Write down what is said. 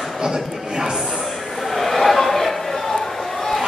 De piñas.